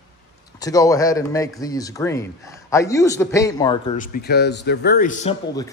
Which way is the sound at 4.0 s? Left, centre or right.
Left.